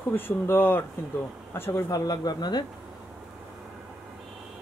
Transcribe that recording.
খুবই সুন্দর কিন্তু, আশা করি ভালো লাগবে আপনাদের।